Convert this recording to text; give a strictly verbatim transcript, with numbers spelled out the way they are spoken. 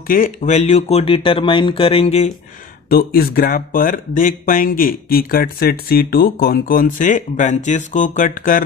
के वैल्यू को डिटरमाइन करेंगे। तो इस ग्राफ पर देख पाएंगे कि cut set C to कौन कौन से ब्रांचेस को कट कर।